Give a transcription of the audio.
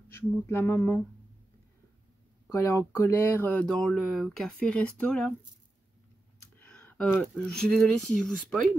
Je vous montre la maman. Quand elle est en colère dans le café-resto, là. Je suis désolée si je vous spoil,